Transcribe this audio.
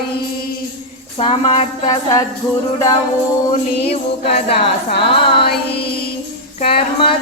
సమర్థ సద్గురుడవు నీవు కదా సాయి. కర్మ.